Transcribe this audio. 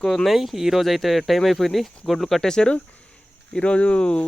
ఉన్నాయి. ఈరోజు అయితే టైం అయిపోయింది, గొడ్లు కట్టేశారు. ఈరోజు.